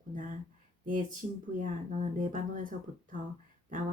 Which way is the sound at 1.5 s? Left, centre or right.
Right.